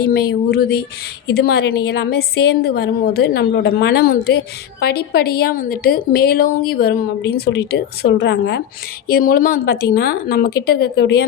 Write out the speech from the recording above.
வலிமை, உறுதி இது மாதிரியான எல்லாமே சேர்ந்து வரும்போது நம்மளோட மனம் வந்துட்டு படிப்படியாக வந்துட்டு மேலோங்கி வரும் அப்படின்னு சொல்லிட்டு சொல்கிறாங்க. இது மூலமாக வந்து பார்த்திங்கன்னா நம்மக்கிட்ட இருக்கக்கூடிய.